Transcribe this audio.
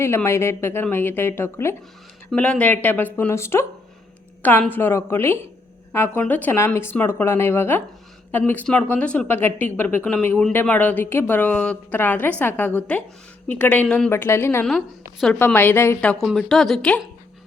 ಇಲ್ಲ ಮೈದಾ ಹಿಟ್ಟು ಬೇಕಾದ್ರೆ ಮೈದಾ ಹಿಟ್ಟು ಹಾಕ್ಕೊಳ್ಳಿ. ಆಮೇಲೆ ಒಂದು 2 ಟೇಬಲ್ ಸ್ಪೂನಷ್ಟು ಕಾರ್ನ್ಫ್ಲೋರ್ ಹಾಕ್ಕೊಳ್ಳಿ. ಹಾಕ್ಕೊಂಡು ಚೆನ್ನಾಗಿ ಮಿಕ್ಸ್ ಮಾಡ್ಕೊಳ್ಳೋಣ. ಇವಾಗ ಅದು ಮಿಕ್ಸ್ ಮಾಡ್ಕೊಂಡು ಸ್ವಲ್ಪ ಗಟ್ಟಿಗೆ ಬರಬೇಕು. ನಮಗೆ ಉಂಡೆ ಮಾಡೋದಕ್ಕೆ ಬರೋ ಥರ ಆದರೆ ಸಾಕಾಗುತ್ತೆ. ಈ ಕಡೆ ಇನ್ನೊಂದು ಬಟ್ಲಲ್ಲಿ ನಾನು ಸ್ವಲ್ಪ ಮೈದಾ ಹಿಟ್ಟು ಹಾಕ್ಕೊಂಬಿಟ್ಟು ಅದಕ್ಕೆ.